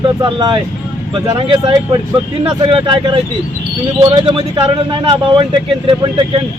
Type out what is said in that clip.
कुठं चाललाय? जरांगे साहेब बघतील ना सगळं काय करायची. तुम्ही बोलायचं मध्ये कारणच नाही ना. 52%, 53%.